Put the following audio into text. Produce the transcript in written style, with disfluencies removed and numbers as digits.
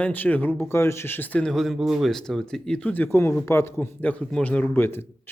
Менше, грубо кажучи, 6 не годен було виставити. І тут в якому випадку, як тут можна робити?